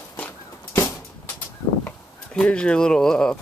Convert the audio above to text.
Here's your little